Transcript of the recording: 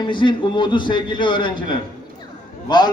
Umudu sevgili öğrenciler.